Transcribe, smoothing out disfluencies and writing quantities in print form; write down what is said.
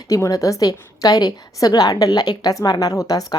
ती म्हणत असते, काय रे, सगळा डल्ला एकटाच मारणार होतास का?